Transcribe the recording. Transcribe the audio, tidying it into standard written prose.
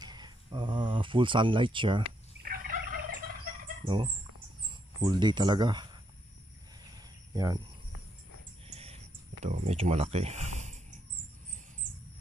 Full sunlight siya. No? Full day talaga. Yan. Ito, medyo malaki.